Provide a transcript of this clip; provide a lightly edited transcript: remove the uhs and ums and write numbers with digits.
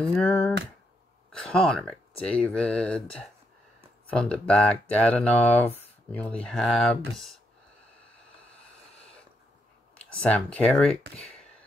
Connor McDavid. From the back, Dadonov, newly Habs. Sam Carrick.